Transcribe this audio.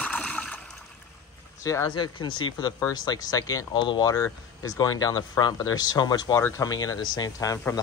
So yeah, as you can see, for the first like second, all the water is going down the front, but there's so much water coming in at the same time from the